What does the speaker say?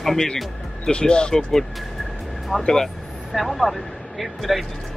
Amazing. This is so good. Look at that. 7 or 8 varieties.